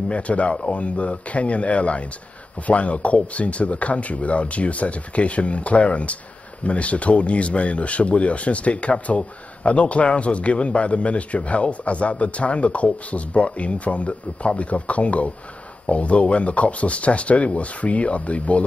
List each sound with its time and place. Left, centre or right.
0.1 s speech: left